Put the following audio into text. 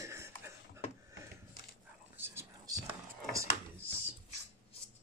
How long is this mouse? This is.